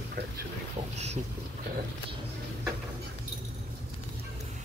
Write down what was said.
Packed today, folks. Super packed.